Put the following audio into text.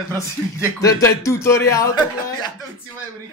Prosím, děkuji. To je tutoriál tohle? Já to chci.